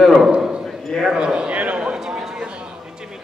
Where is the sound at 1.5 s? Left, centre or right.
Right.